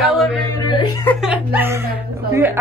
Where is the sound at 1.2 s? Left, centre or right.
Centre.